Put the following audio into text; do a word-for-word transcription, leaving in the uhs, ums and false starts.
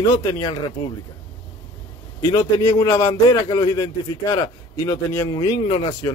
No tenían república. Y no tenían una bandera que los identificara. Y no tenían un himno nacional.